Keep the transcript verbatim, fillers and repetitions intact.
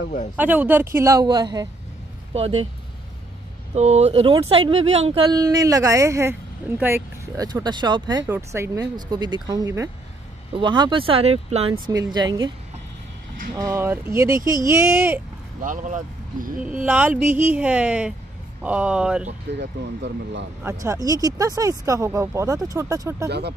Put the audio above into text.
अच्छा, उधर खिला हुआ है पौधे। तो रोड साइड में भी अंकल ने लगाए हैं, उनका एक छोटा शॉप है रोड साइड में, उसको भी दिखाऊंगी मैं। तो वहाँ पर सारे प्लांट्स मिल जाएंगे। और ये देखिए, ये लाल वाला लाल भी ही है। और पक्केगा तो अंदर में लाल। अच्छा, ये कितना साइज का होगा वो पौधा? तो छोटा छोटा है।